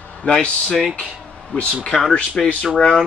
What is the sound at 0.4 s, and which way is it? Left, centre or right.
Speech, left.